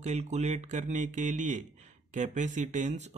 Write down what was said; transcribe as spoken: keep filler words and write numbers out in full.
Calculate करने के लिए कैपेसिटेंस।